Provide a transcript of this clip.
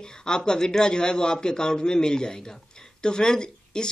आपका विड्रा जो है वो आपके अकाउंट में मिल जाएगा। तो फ्रेंड्स, इस